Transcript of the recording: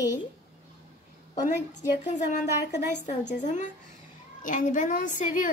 Ona yakın zamanda arkadaş da alacağız ama yani ben onu seviyorum.